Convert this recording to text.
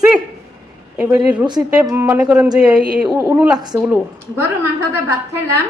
এবারে রুচিতে মনে করেন যে এই উলু লাগছে, উলু। গরুর মাংস দিয়ে ভাত খাইলাম।